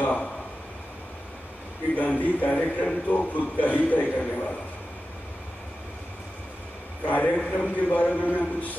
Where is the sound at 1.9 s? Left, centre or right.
Left.